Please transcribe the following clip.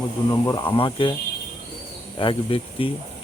2 নম্বর, আমাকে এক ব্যক্তি